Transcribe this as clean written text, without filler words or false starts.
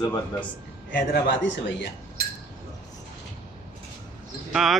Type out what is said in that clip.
जबरदस्त। हैदराबादी सेवैया। हाँ।